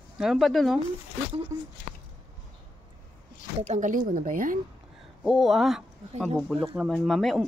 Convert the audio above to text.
Meron pa dun, oh. Tatanggalin ko na ba yan? Oo ah. Mabubulok naman. Mamaya.